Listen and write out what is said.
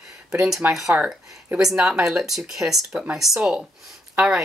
but into my heart. It was not my lips you kissed, but my soul. All right.